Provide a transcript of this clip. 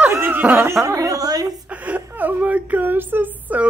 Did you not just realize? Oh my gosh, that's so